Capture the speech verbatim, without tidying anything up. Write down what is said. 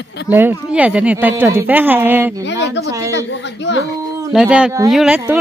Lấy bây giờ cho nên tay trò thì bé hay lấy ra cũng yêu lấy tú.